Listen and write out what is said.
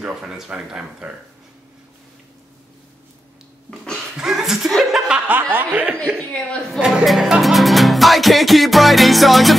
Girlfriend and spending time with her. Now you're making it look boring. I can't keep writing songs.